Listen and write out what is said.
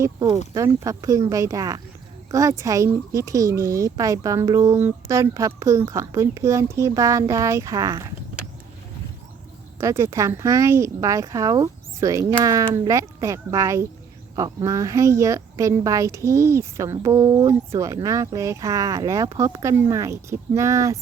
ปลูกต้นพลับพลึงใบด่างก็ใช้วิธีนี้ไปบำรุงต้นพลับพลึงของเพื่อนๆที่บ้านได้ค่ะ ก็จะทำให้ใบเขาสวยงามและแตกใบออกมาให้เยอะเป็นใบที่สมบูรณ์สวยมากเลยค่ะ แล้วพบกันใหม่คลิปหน้า。